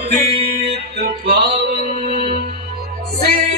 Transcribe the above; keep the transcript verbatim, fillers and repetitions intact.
पतित पावन.